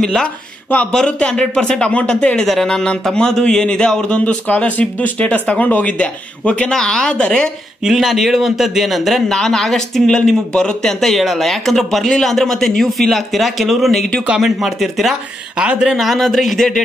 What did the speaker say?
ಇಲ್ಲ, ಬರುತ್ತೆ 100% ಅಮೌಂಟ್ ಅಂತ ಹೇಳಿದ್ದಾರೆ. ನಾನು ನನ್ನ ತಮ್ಮದು ಏನಿದೆ ಅವ್ರದ್ದೊಂದು ಸ್ಕಾಲರ್ಶಿಪ್ದು ಸ್ಟೇಟಸ್ ತಗೊಂಡು ಹೋಗಿದ್ದೆ, ಓಕೆನಾ. ಆದರೆ ಇಲ್ಲಿ ನಾನು ಹೇಳುವಂಥದ್ದು ಏನಂದ್ರೆ, ನಾನು ಆಗಸ್ಟ್ ತಿಂಗಳಲ್ಲಿ ನಿಮಗೆ ಬರುತ್ತೆ ಅಂತ ಹೇಳಲ್ಲ. ಯಾಕಂದ್ರೆ ಬರಲಿಲ್ಲ ಅಂದ್ರೆ ಮತ್ತೆ ನೀವು ಫೀಲ್ ಆಗ್ತೀರಾ, ಕೆಲವರು ನೆಗೆಟಿವ್ ಕಾಮೆಂಟ್ ಮಾಡ್ತಿರ್ತೀರಾ. ಆದರೆ ನಾನಾದ್ರೆ ಇದೇ ಡೇಟ್.